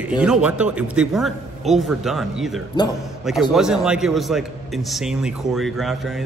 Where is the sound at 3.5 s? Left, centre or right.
Centre.